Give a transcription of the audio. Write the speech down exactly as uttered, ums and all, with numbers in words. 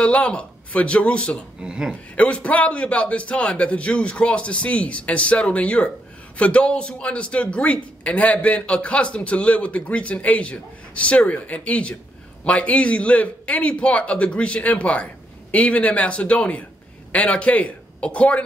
Salama for Jerusalem. Mm-hmm. It was probably about this time that the Jews crossed the seas and settled in Europe. For those who understood Greek and had been accustomed to live with the Greeks in Asia, Syria, and Egypt, might easily live any part of the Grecian Empire, even in Macedonia and Achaia. According